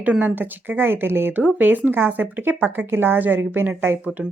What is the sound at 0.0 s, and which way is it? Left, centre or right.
Speech, right.